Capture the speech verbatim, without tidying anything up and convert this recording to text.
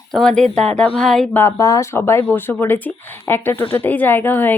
তোমাদের দাদা ভাই, বাবা সবাই বসে পড়েছি, একটা টোটোতেই জায়গা হয়ে।